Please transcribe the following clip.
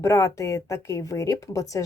Брати такий виріб, бо це